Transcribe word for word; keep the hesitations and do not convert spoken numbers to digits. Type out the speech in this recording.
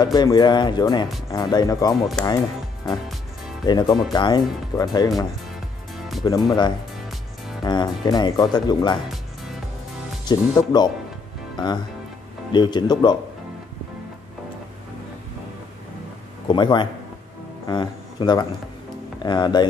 ét bê mười ba chỗ này, à, đây nó có một cái này, à, đây nó có một cái, các bạn thấy không này, một cái núm ở đây. À, cái này có tác dụng là chỉnh tốc độ, à, điều chỉnh tốc độ của máy khoan. À, chúng ta vặn à, đây.